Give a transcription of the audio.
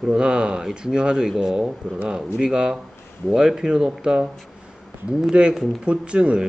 그러나 중요하죠, 이거. 그러나 우리가 뭐 할 필요는 없다. 무대 공포증을.